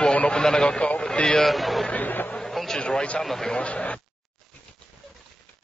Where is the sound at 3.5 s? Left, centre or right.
Left.